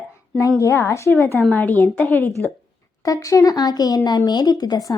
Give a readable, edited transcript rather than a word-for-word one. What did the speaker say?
ನನಗೆ ಆಶೀರ್ವಾದ ಮಾಡಿ ಅಂತ ಹೇಳಿದ್ಲು. ತಕ್ಷಣ ಆಕೆಯನ್ನು ಮೇಲೆತ್ತಿದ.